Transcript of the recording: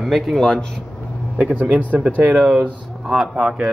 I'm making lunch, making some instant potatoes, Hot Pocket.